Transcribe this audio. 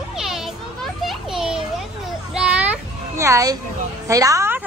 Nhà con có cái gì ra. Cái gì? Thì đó.